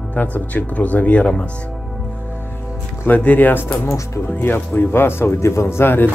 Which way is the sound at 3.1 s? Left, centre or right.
Left.